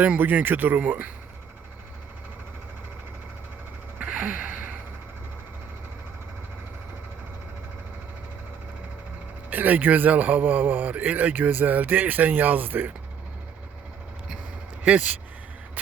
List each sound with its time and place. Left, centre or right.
0.0 s a man's voice: right
4.0 s gasp: right
9.5 s a man's voice: right
14.8 s speech: right